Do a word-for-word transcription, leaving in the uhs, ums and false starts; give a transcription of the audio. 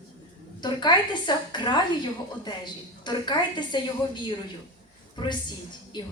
Торкайтеся краю його одежі, торкайтеся його вірою, просіть, і